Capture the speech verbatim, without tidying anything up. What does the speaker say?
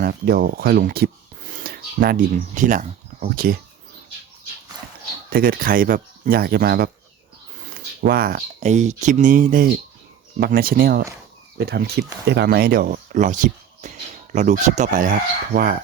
นะครับ เดี๋ยวค่อยลงคลิป หน้าดินที่หลัง โอเค ถ้าเกิดใครแบบอยากจะมาแบบ ว่าไอ้คลิปนี้ได้ บักเน Channel ไปทำคลิปได้ป่าไหมเดี๋ยวรอคลิป รอดูคลิปต่อไปนะครับ เพราะว่า